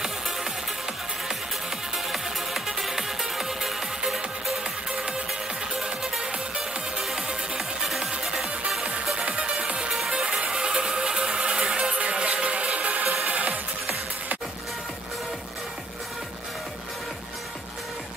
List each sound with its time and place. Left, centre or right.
2.1 s music: centre; by 13.6 s right